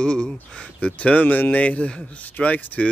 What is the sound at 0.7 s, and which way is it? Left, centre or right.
Speech, left.